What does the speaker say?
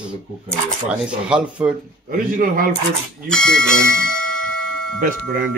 And it's Halford. Original Halford UK brand. Best brand.